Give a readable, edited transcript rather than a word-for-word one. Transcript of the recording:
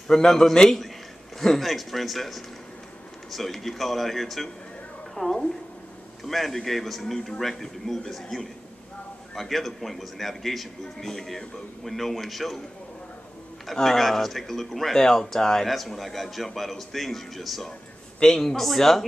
Remember me? Thanks, Princess. So you get called out here too? Called? Commander gave us a new directive to move as a unit. Our gather point was a navigation booth near here, but when no one showed, I figured I'd just take a look around. They all died. That's when I got jumped by those things you just saw. Things?